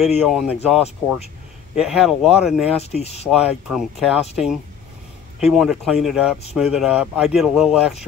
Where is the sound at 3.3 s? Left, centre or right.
Centre.